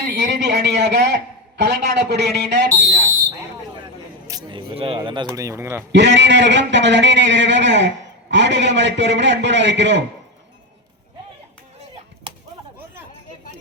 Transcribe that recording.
இறுதி அணியாக கலங்கானக்குடி அணியினர். அதான்டா சொல்றீங்க, விடுங்கடா. இரு அணியினர்களும் தமது அணியினை விரைவாக ஆடுகளம் அழைத்து வரும்படி அன்போடு அழைக்கிறோம்.